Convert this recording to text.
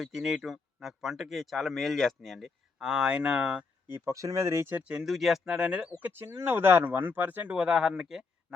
తినేయటం నాకు పంటకి చాలా మేలు చేస్తున్నాయండి. ఆయన ఈ పక్షుల మీద రీసెర్చ్ ఎందుకు చేస్తున్నాడు అనేది ఒక చిన్న ఉదాహరణ, 1% ఉదాహరణకే.